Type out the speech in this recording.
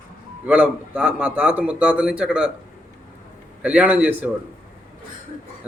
ఇవాళ మా తాత ముత్తాతల నుంచి అక్కడ కళ్యాణం చేసేవాళ్ళు.